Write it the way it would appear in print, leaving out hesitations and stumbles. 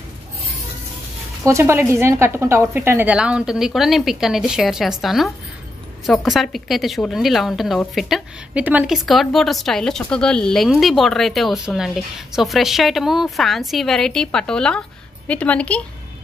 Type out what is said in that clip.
Pochampally design కట్టుకుంటే outfit అనేది ఎలా ఉంటుంది కూడా నేను పిక్ అనేది షేర్ చేస్తాను. సో ఒక్కసారి పిక్ అయితే చూడండి, ఇలా ఉంటుంది అవుట్ఫిట్. విత్ మనకి స్కర్ట్ బార్డర్ స్టైల్లో చక్కగా లెంగ్దీ బార్డర్ అయితే వస్తుందండి. So fresh item, fancy variety patola with మనకి.